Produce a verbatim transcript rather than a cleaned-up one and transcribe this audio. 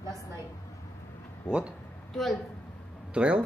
Last night. What? Twelve. Twelve?